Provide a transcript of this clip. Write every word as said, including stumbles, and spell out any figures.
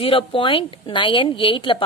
Zero point nine எயிட்ல.